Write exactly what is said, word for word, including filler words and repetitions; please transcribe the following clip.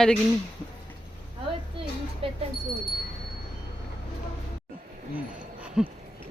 ಅದು ಗಿನ್ನಿ. ಅವತ್ತು ಇಂಚ್ ಪೆತ್ತನ್ ಸೋಡು.